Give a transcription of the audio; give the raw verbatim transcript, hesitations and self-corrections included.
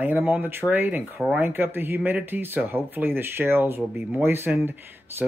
Laying them on the tray and crank up the humidity, so hopefully the shells will be moistened so